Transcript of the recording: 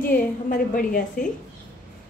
ये हमारी बढ़िया सी।